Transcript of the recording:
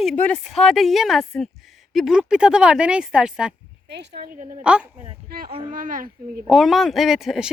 Böyle sade yiyemezsin. Bir buruk bir tadı var, dene istersen. Ben hiç daha önce denemedim. Al. Çok merak ettim. Ha, orman mersimi gibi. Orman evet.